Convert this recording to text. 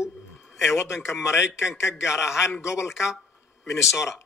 Ee waddanka Maraykanka, gaar ahaan gobolka Minnesota.